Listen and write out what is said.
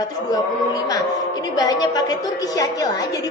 225. Ini bahannya pakai Turkish Shakila, jadi